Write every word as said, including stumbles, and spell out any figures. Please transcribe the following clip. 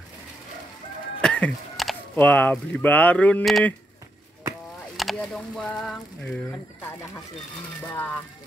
Wah, beli baru nih. Wah, iya dong, Bang. Iya. Kan kita ada hasil gibah.